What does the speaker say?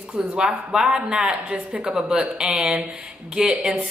Clues? Why not just pick up a book and get into